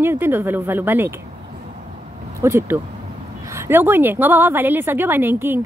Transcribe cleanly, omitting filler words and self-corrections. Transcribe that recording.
Into vele uvale ubaleke. Uthi do. Lokunye ngoba wavalelisa kuyoba nenkinga.